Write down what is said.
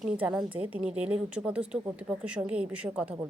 জানান যে তিনি রেলের উচ্চপদস্থ কর্তৃপক্ষের সঙ্গে এই বিষয়ে কথা বলবেন।